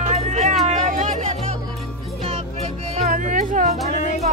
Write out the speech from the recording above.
அதுவே சாப்பிடுது.